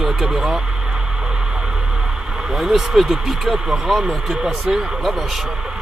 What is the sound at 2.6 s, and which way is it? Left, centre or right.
Speech, centre.